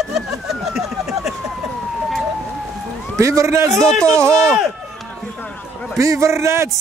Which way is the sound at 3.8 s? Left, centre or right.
Centre.